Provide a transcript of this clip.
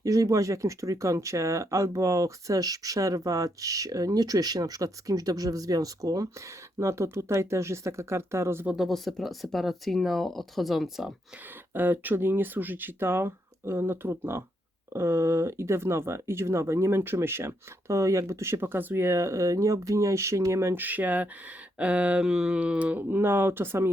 Jeżeli byłaś w jakimś trójkącie albo chcesz przerwać, nie czujesz się na przykład z kimś dobrze w związku, no to tutaj też jest taka karta rozwodowo-separacyjno odchodząca. Czyli nie służy ci to, no trudno. Idę w nowe, idź w nowe, nie męczymy się. To jakby tu się pokazuje, nie obwiniaj się, nie męcz się. No czasami.